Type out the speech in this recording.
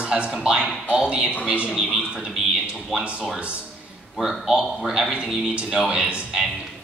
Has combined all the information you need for the bee into one source, where everything you need to know is, and